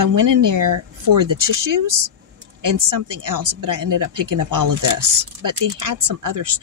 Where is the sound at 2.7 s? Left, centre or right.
Right.